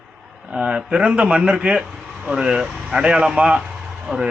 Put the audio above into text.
பிறந்த மண்ணிற்கு ஒரு அடையாளமாக ஒரு